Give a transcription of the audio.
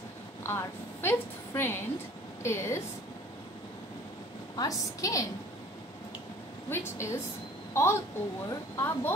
Our fifth friend is our skin, which is all over our body.